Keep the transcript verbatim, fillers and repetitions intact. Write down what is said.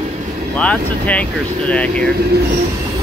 Lots of tankers today here.